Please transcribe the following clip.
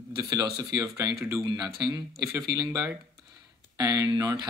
The philosophy of trying to do nothing if you're feeling bad and not